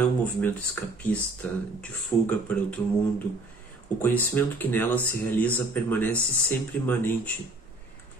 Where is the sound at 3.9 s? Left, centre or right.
Centre.